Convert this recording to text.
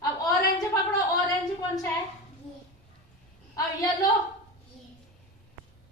अब ऑरेंज पकड़ो, ऑरेंज कौन सा है? अब येलो।